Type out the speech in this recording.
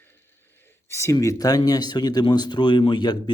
Всім вітання! Сьогодні демонструємо, як